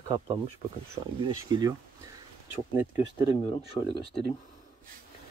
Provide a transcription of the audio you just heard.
Kaplanmış. Bakın şu an güneş geliyor. Çok net gösteremiyorum. Şöyle göstereyim.